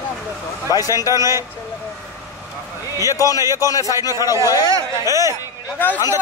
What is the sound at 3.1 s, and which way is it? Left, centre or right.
A man's voice, left.